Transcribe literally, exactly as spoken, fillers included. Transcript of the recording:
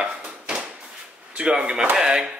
To go out and get my bag.